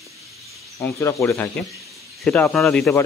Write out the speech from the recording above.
অংশটা পড়ে থাকে, সেটা আপনারা দিতে পারেন।